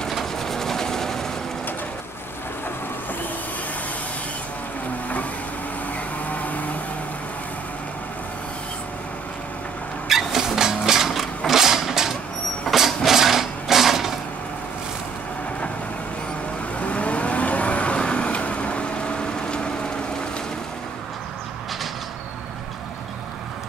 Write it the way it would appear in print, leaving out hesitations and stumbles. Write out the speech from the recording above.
(no speech)